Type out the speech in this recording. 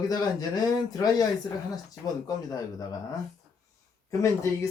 여기다가 이제는 드라이 아이스를 하나씩 집어넣을 겁니다. 여기다가. 그러면 이제 이게